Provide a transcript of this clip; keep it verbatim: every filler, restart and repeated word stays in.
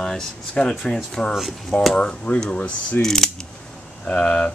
Nice. It's got a transfer bar. Ruger was sued uh,